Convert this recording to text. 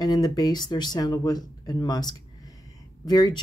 And in the base, there's sandalwood and musk. Very